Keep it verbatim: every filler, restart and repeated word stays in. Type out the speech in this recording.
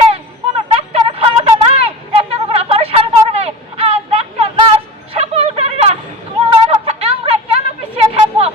কোনো ডাক্তারের ক্ষমতা নাই একটা রোগীর অপারেশন করবে। আর ডাক্তার, নার্স সকল মূল্যায়ন হচ্ছে, আমরা কেন পিছিয়ে থাকবো?